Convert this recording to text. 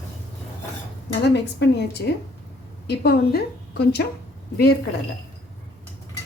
நல்லா மிக்ஸ் பண்ணியாச்சு. இப்போ வந்து கொஞ்சம் வேர்க்கடலை.